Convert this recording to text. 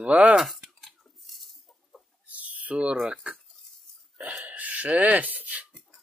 2, 46.